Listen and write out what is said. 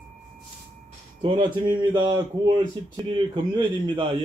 좋은 아침입니다. 9월 17일 금요일입니다.